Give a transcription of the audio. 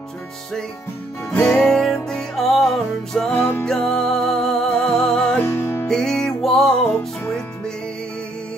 Safe within the arms of God. He walks with me.